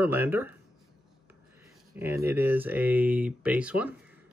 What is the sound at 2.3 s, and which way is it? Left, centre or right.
Speech, centre.